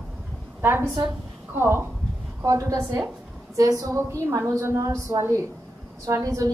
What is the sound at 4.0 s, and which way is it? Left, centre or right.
A woman's voice, right.